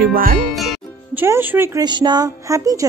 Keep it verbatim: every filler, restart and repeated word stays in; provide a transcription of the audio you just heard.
Everyone. Jai Shri Krishna. Happy.